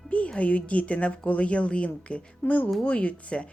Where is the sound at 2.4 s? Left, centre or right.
Left.